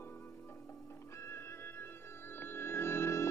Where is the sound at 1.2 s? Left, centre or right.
Left.